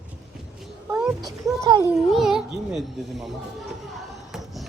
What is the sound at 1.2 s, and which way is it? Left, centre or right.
Speech, centre.